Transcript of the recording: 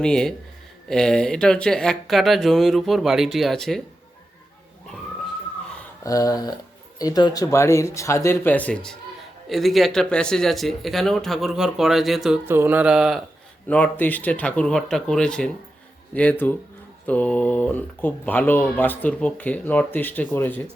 নিয়ে। এটা হচ্ছে 1 কাঠা জমির উপর বাড়িটি আছে। এটা হচ্ছে বাড়ির ছাদের প্যাসেজ। এদিকে একটা প্যাসেজ আছে, এখানেও ঠাকুরঘর করা যেত, তো ওনারা নর্থ ইস্টে ঠাকুরঘরটা করেছেন যেহেতু, তো খুব ভালো বাস্তুর পক্ষে নর্থ ইস্টে করেছে।